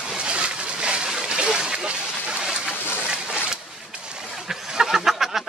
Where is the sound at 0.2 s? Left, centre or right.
Right.